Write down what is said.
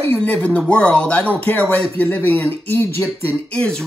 You live in the world, I don't care whether if you're living in Egypt, in Israel,